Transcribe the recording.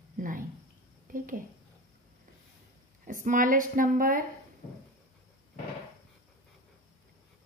9। ठीक है, smallest number.